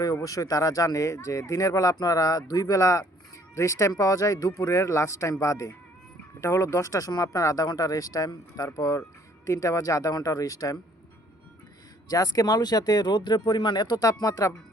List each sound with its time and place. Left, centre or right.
0.0 s speech: left
12.0 s speech: left